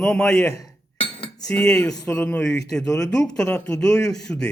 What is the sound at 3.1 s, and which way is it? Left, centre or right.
Speech, centre.